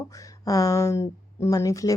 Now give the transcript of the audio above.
মানে।